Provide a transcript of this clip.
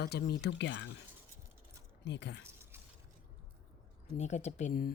เราจะมีทุกอย่าง นี่ค่ะ อันนี้ก็จะเป็น